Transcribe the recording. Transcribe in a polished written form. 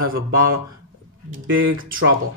Have a big trouble.